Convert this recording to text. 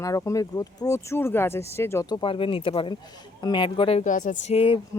রকমের গ্রোথ, প্রচুর গাছ এসছে, যত পারবেন নিতে পারেন। ম্যাটগড়ের গাছ আছে,